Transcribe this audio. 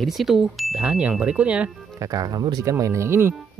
Di situ. Dan yang berikutnya, kakak akan membersihkan mainan yang ini.